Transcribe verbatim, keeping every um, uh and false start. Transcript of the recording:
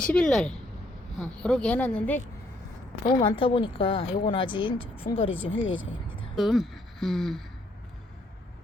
십 일날 어, 여러 개 해놨는데 너무 많다 보니까 요건 아직 분갈이 좀 할 예정입니다. 음, 음.